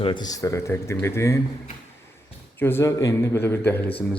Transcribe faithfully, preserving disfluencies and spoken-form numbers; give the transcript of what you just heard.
Şəraiti sizlərə təqdim edim. Gözəl enli belə bir dəhlizimiz.